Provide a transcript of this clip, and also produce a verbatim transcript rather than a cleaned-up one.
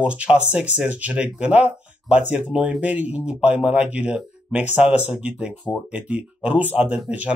Որ չասեք, սենց ջրեք գնա, բայց երբ նոյեմբերի իննի պայմանագիրը մենք սաղս էլ գիտենք, որ էդի ռուս-ադրբեջան։